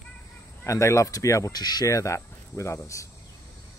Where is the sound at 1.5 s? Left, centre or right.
Left.